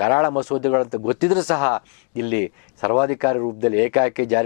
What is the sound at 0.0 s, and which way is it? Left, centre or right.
Speech, centre.